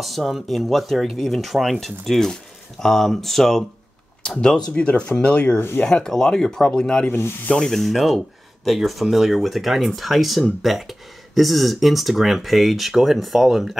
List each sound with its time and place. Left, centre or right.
0.0 s speech: centre
0.9 s speech: centre
1.2 s speech: centre
4.4 s speech: centre
7.1 s speech: left
7.5 s speech: centre